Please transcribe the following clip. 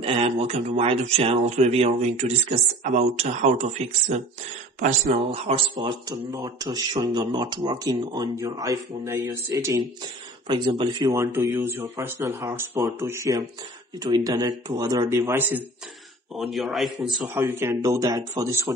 And welcome to my YouTube channel. Today we are going to discuss about how to fix personal hotspot not showing or not working on your iPhone iOS 18. For example, if you want to use your personal hotspot to share to internet to other devices on your iPhone, so how you can do that. For this one,